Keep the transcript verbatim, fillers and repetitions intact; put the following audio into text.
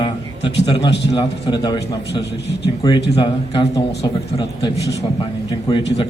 Te czternaście lat, które dałeś nam przeżyć. Dziękuję Ci za każdą osobę, która tutaj przyszła, Panie. Dziękuję Ci za